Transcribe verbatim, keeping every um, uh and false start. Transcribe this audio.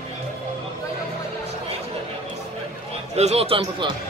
There's no time for clock.